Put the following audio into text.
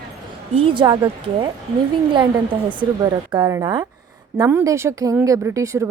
ಈ ಜಾಗಕ್ಕೆ new England ಅಂತ ಹೆಸರು ಬರೋಕ್ಕೆ ಕಾರಣ, ನಮ್ಮ ದೇಶಕ್ಕೆ ಹೆಂಗೆ ಬ್ರಿಟಿಷರು.